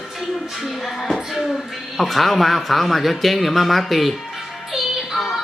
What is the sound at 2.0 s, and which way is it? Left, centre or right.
Speech, centre.